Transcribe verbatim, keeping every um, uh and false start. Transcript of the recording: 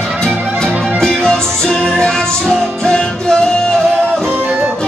Miłość czyjaś rock'n'roll.